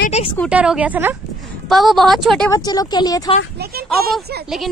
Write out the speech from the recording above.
एक स्कूटर हो गया था ना, पर वो बहुत छोटे बच्चे लोग के लिए था। लेकिन।